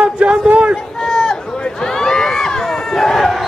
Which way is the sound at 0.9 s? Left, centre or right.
Centre.